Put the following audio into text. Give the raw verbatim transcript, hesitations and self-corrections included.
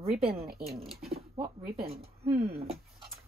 Ribbon in. What ribbon? Hmm.